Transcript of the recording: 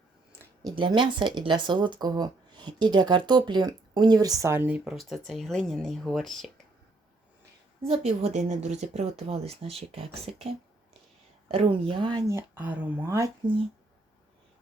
І для м'яса, і для солодкого, і для картоплі універсальний просто цей глиняний горщик. За півгодини, друзі, приготувались наші кексики. Рум'яні, ароматні.